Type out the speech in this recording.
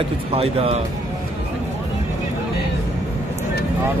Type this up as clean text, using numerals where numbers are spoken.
Hayda. Abi.